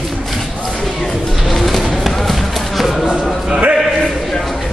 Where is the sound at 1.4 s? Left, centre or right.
Centre.